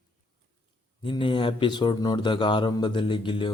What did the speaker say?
ನಿನ್ನೆಯ ಎಪಿಸೋಡ್ ನೋಡಿದಾಗ ಆರಂಭದಲ್ಲಿ ಗಿಲ್ಲಿ.